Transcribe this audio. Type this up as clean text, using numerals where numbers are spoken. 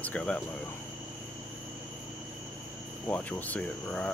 Let's go that low. Watch, we'll see it right.